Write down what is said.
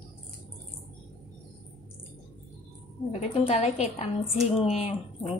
Rồi chúng ta lấy cây tăm xiên ngang.